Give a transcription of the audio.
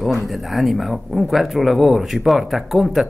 Dell'anima o qualunque altro lavoro ci porta a contatto.